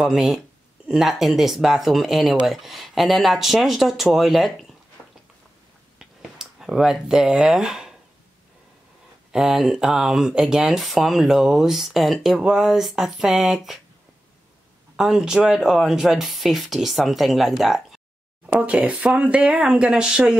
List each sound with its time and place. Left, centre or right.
0.0 s speech: centre
5.9 s a sound: centre
9.3 s speech: centre
15.0 s speech: centre
18.5 s speech: centre